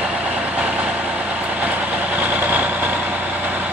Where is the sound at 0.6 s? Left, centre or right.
Right.